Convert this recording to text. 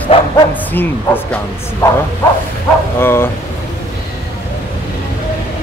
Den Sinn des Ganzen. Ja.